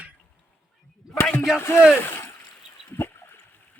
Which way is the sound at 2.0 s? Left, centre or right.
Left.